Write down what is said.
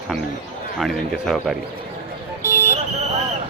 थानवी आणि त्यांचे सहकारी.